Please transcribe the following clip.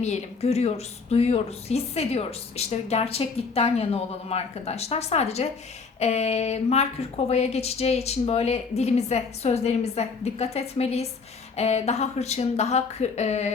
Demeyelim. Görüyoruz, duyuyoruz, hissediyoruz. İşte gerçeklikten yana olalım arkadaşlar. Sadece Merkür Kova'ya geçeceği için böyle dilimize, sözlerimize dikkat etmeliyiz. Daha hırçın, daha